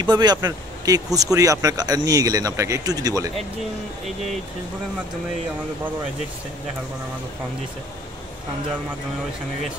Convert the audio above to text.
কিভাবে আপনার কে খোঁজ করে আপনার নিয়ে গেলেন আপনাকে, একটু যদি বলেন। একদিন এই যে ফেসবুকের মাধ্যমে আমাদের বড় ভাই দেখছে, দেখার পর আমাকে ফোন দিছে, ফোন দেওয়ার মাধ্যমে ওইখানে গেছি।